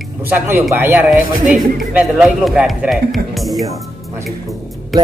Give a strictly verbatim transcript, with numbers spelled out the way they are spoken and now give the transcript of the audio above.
Brusakno yo bayar rek, mesti lek delok iku lho gratis rek. Iya. Maksudku.